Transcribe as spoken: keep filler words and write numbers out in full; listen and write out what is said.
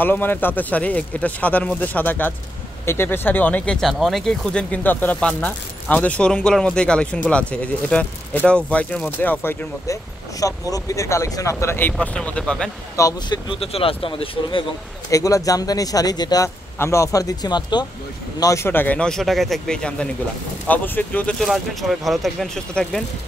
ভালো মানের তাঁতের শাড়ি, এটা সাদার মধ্যে সাদা কাজ। এই টাইপের শাড়ি অনেকেই চান, অনেকেই খুঁজেন, কিন্তু আপনারা পান না। আমাদের শোরুমগুলোর মধ্যে এই কালেকশনগুলো আছে। এই যে এটা, এটাও হোয়াইটের মধ্যে, অফ হোয়াইটের মধ্যে, সব মুরব্বীদের কালেকশন আপনারা এই পাঁচটার মধ্যে পাবেন। তো অবশ্যই দ্রুত চলে আসতো আমাদের শোরুমে। এবং এগুলা জামদানি শাড়ি, যেটা আমরা অফার দিচ্ছি মাত্র নয়শো টাকায়, নয়শো টাকায় থাকবে এই জামদানিগুলো। অবশ্যই দ্রুত চলে আসবেন। সবাই ভালো থাকবেন, সুস্থ থাকবেন।